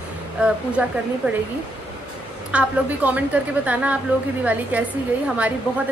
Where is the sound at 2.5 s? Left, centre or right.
Centre.